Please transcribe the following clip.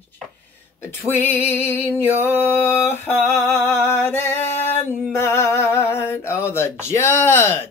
between your heart and mine. Oh, the judge.